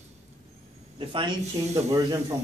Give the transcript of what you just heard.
They finally changed the version from